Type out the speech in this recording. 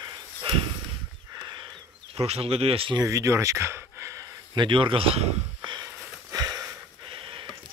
В прошлом году я с нее ведерочко надергал.